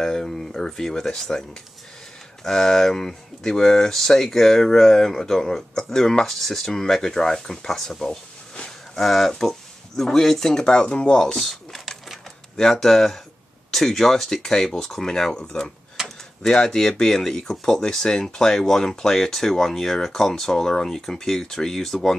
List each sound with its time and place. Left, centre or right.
0.0 s speech: centre
2.4 s speech: centre
11.2 s a sound: centre
12.5 s speech: centre
12.8 s speech: centre
16.0 s tick-tock: centre
16.4 s speech: centre